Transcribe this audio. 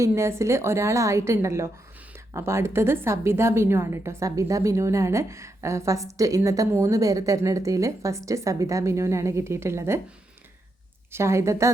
വിന്നേഴ്സിൽ ഒരാളായിട്ടുണ്ടല്ലോ. അപ്പോൾ അടുത്തത് സബിത ബിനു ആണ് കേട്ടോ. സബിത ബിനുവിനാണ് ഫസ്റ്റ് ഇന്നത്തെ 3 പേരെ തിരഞ്ഞെടുത്തതിൽ ഫസ്റ്റ് സബിത ബിനുവിനാണ് കിട്ടിയിട്ടുള്ളത്. ഷാഹിദത്ത.